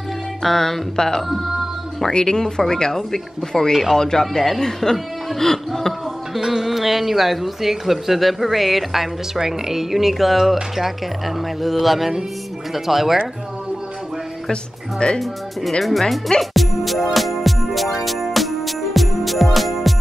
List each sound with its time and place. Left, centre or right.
0.4 s speech: centre
6.4 s speech: centre
14.5 s speech: left
15.8 s speech: centre
16.3 s music: centre